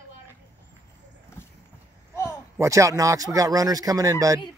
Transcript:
Watch out, Knox. We got runners coming in, bud.